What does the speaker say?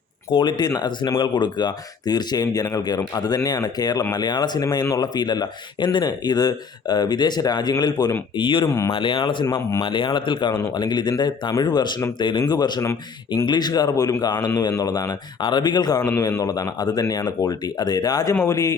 Quality സിനിമകൾ കൊടുക്കുക, തീർച്ചയായും ജനങ്ങൾ കയറും. അത് തന്നെയാണ് കേരളം മലയാള സിനിമ എന്നുള്ള ഫീലല്ല. എന്തിന് ഇത് വിദേശ രാജ്യങ്ങളിൽ പോലും ഈ ഒരു മലയാള സിനിമ മലയാളത്തിൽ കാണുന്നു, അല്ലെങ്കിൽ ഇതിന്റെ തമിഴ് വെർഷനും തെലുങ്ക് വെർഷനും ഇംഗ്ലീഷുകാർ പോലും കാണുന്നു എന്നുള്ളതാണ്, അറബികൾ കാണുന്നു എന്നുള്ളതാണ്. അത് തന്നെയാണ് ക്വാളിറ്റി. അതെ, രാജമൗലി.